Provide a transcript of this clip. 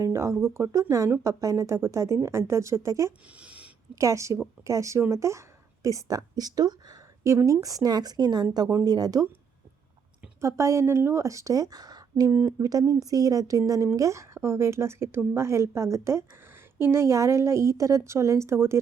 ಅವ್ರಿಗೂ ಕೊಟ್ಟು ನಾನು ಪಪ್ಪಾಯನ ತಗೋತಾ ಇದ್ದೀನಿ. ಅದರ ಜೊತೆಗೆ ಕ್ಯಾಶ್ಯೂ ಮತ್ತು ಪಿಸ್ತಾ. ಇಷ್ಟು ಈವ್ನಿಂಗ್ ಸ್ನ್ಯಾಕ್ಸ್ಗೆ ನಾನು ತಗೊಂಡಿರೋದು. ಪಪ್ಪಾಯನಲ್ಲೂ ಅಷ್ಟೇ ನಿಮ್ಮ ವಿಟಮಿನ್ ಸಿ ಇರೋದ್ರಿಂದ ನಿಮಗೆ ವೆಯ್ಟ್ ಲಾಸ್ಗೆ ತುಂಬ ಹೆಲ್ಪ್ ಆಗುತ್ತೆ. ಇನ್ನು ಯಾರೆಲ್ಲ ಈ ಥರದ ಚಾಲೆಂಜ್ ತಗೋತೀರ.